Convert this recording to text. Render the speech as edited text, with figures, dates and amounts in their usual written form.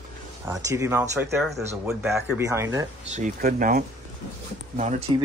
TV mounts right there. There's a wood backer behind it, so you could mount a TV.